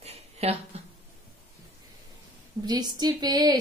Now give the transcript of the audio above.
বৃষ্টি পেয়ে।